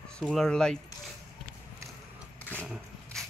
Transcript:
Solar light.